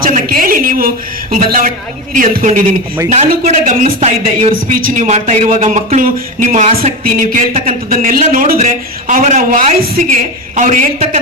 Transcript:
ಅನ್ನ ಕೇಳಿ ನೀವು ಬದಲಾವಣೆ ಆಗಿದ್ದೀರಿ ಅಂದ್ಕೊಂಡಿದ್ದೀನಿ. ನಾನು ಕೂಡ ಗಮನಿಸ್ತಾ ಇದ್ದೆ, ಇವ್ರ ಸ್ಪೀಚ್ ನೀವು ಮಾಡ್ತಾ ಇರುವಾಗ ಮಕ್ಕಳು ನಿಮ್ಮ ಆಸಕ್ತಿ, ನೀವು ಕೇಳ್ತಕ್ಕಂಥದ್ದನ್ನೆಲ್ಲ ನೋಡಿದ್ರೆ ಅವರ ವಾಯ್ಸ್ಗೆ ಅವ್ರು ಹೇಳ್ತಕ್ಕಂಥ.